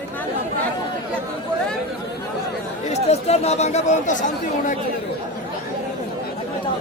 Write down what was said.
স্টেজটা না ভাঙা পর্যন্ত শান্তি অনেক।